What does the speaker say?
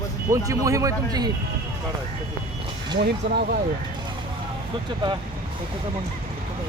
कोणची मोहीम आहे तुमची ही? मोहीमचं नाव काय आहे? स्वच्छता. स्वच्छता. मग.